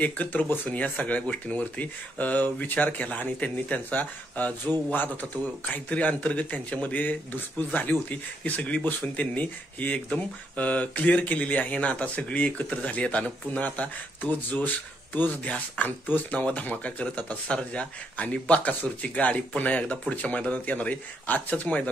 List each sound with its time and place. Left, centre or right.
0.0 s speech: left